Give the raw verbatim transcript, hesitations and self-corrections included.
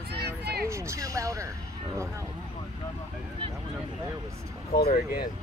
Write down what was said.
Zero. And he's like, you should cheer louder. It'll help. That one over there was tough. Called her again.